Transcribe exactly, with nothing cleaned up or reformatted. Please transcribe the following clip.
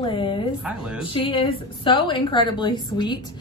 Liz. Hi, Liz. She is so incredibly sweet.